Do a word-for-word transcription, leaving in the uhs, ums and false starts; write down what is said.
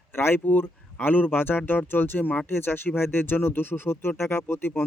রায়পুর আলুর বাজার দর চলছে মাঠে চাষি ভাইদের জন্য দুশো সত্তর টাকা প্রতি।